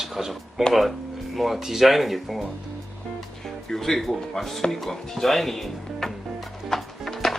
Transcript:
가져. 뭔가 디자인은 예쁜 것 같아. 요새 이거 많이 쓰니까. 디자인이.